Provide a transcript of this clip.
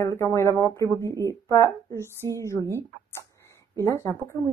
Le calendrier de l'Avent Playmobil est pas si joli. Et là, j'ai un beau calendrier.